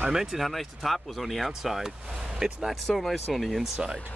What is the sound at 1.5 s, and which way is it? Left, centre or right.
Speech, centre.